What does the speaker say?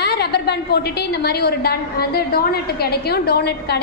Rubber band போட்டுட்டு இந்த மாதிரி ஒரு அது டோனட் கிடைக்கும். டோனட் கடை.